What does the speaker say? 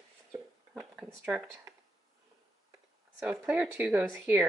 Construct. So if player 2 goes here,